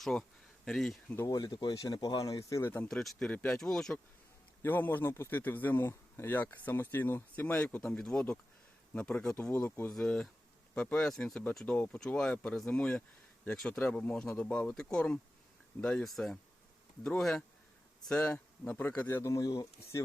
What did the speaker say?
Якщо рій доволі такої ще непоганої сили, там 3, 4, 5 вулочок, його можна впустити в зиму як самостійну сімейку, там відводок, наприклад, у вулику з ППС, він себе чудово почуває, перезимує. Якщо треба, можна додати корм, да і все. Друге, це, наприклад, я думаю, всі